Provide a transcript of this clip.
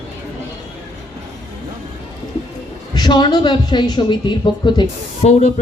স্বর্ণ ব্যবসায়ী সমিতির পক্ষ থেকে পৌর।